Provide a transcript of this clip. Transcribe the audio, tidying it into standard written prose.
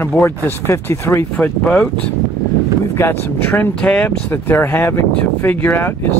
Aboard this 53-foot boat, we've got some trim tabs that they're having to figure out. Is